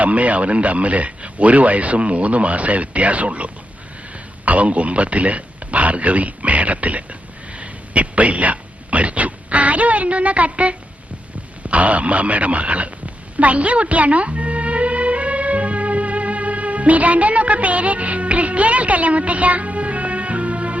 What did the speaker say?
അമ്മയും അവനും തമ്മില് 1 വയസ്സും 3 മാസേ വ്യത്യാസമുള്ളൂ. അവൻ കുമ്പത്തില്, ഭാർഗവി മേടത്തില്. ഇപ്പൊ ഇല്ല, മരിച്ചു. ആര് വരുന്നു കത്ത്? ആ അമ്മാമ്മയുടെ മകള്. വലിയ കുട്ടിയാണോ? മിറാണ്ട എന്നൊക്കെ പേര് ക്രിസ്ത്യാനികൾക്കല്ലേ മുത്തശ്ശ?